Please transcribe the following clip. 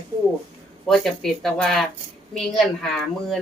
ครู บ่จำเป็นต้องว่ามีเงิน 50,000